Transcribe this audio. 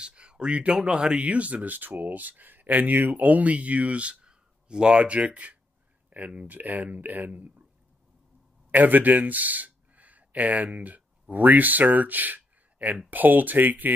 Or you don't know how to use them as tools, and you only use logic and evidence and research and poll taking.